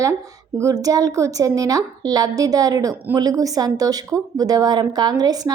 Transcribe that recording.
గుర్జాల్కు చెందిన లబ్ధిదారుడు ములుగు సంతోష్కు బుధవారం కాంగ్రెస్.